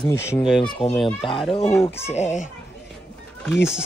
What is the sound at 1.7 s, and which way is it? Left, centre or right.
Speech, centre.